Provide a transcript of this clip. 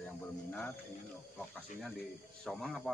Yang berminat, ini lokasinya di Somang apa?